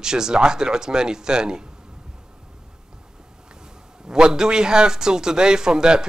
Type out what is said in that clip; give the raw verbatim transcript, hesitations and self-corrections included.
Which is العهد العثماني الثاني. What do we have till today from that?